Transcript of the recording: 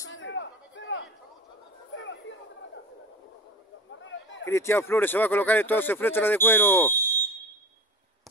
Cristian Flores se va a colocar entonces frente a la de cuero.